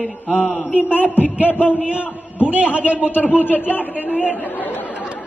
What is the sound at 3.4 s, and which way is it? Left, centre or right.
Speech, left.